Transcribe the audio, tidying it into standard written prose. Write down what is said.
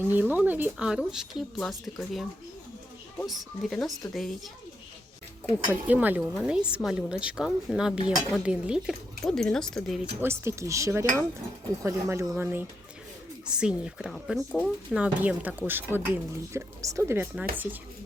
Нейлонові, а ручки пластикові. По 99. Кухоль емальований з малюночком на об'єм 1 літр по 99. Ось такий ще варіант. Кухоль емальований синій в крапинку, на об'єм також 1 літр 119.